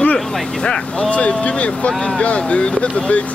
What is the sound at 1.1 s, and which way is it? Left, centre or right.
Speech, left.